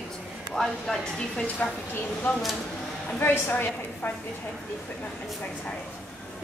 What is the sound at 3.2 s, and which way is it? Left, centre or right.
Speech, left.